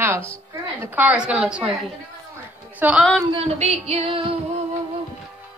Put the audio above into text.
House. The car is gonna look swanky. So I'm gonna beat you.